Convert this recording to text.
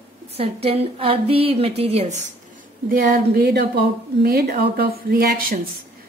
Certain earthy materials, they are made out of reactions.